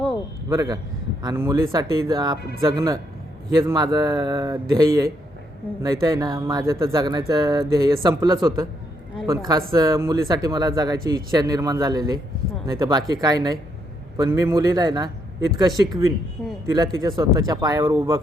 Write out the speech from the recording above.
हो. बरं का? आणि मुलीसाठी जगणं हेच माझं ध्येय आहे. नाही तर आहे ना, माझं तर जगण्याचं ध्येय संपलंच होतं, पण खास मुलीसाठी मला जगायची इच्छा निर्माण झालेली आहे. नाही तर बाकी काय नाही. पण मी मुलीला आहे ना इतकं शिकवीन, तिला तिच्या स्वतःच्या पायावर उभं.